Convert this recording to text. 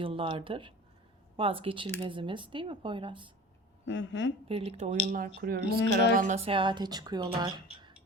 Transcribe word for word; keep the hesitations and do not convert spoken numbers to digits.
Yıllardır. Vazgeçilmezimiz değil mi Poyraz? Hı hı. Birlikte oyunlar kuruyoruz. Bunlar- Karavanla seyahate çıkıyorlar.